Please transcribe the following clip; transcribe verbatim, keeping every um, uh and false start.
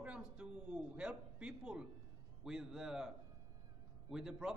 Programs to help people with uh, with the problem.